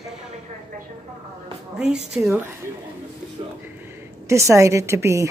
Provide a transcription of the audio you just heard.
These two decided to be